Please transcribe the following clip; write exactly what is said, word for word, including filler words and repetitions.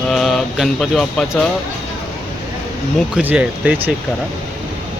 गणपती बाप्पाचं मुख जे आहे ते चेक करा.